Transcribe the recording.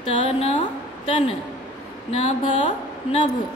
त न तन, न भ नभ।